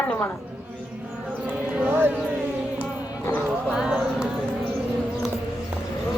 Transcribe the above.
म्हणा.